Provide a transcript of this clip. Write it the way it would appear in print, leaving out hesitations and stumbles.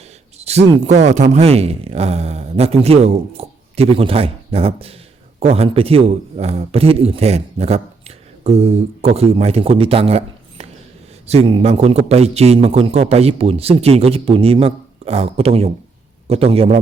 ซึ่งก็ทำให้ นักท่องเที่ยว ที่เป็นคนไทยนะครับ ก็หันไปเที่ยวประเทศอื่นแทนนะครับ ก็คือหมายถึงคนมีตังค์ละ ซึ่งบางคนก็ไปจีนบางคนก็ไปญี่ปุ่น ซึ่งจีนกับญี่ปุ่นนี้มักก็ต้องยอมรับ